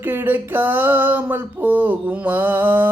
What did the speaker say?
கிடைக்காமல் போகுமா?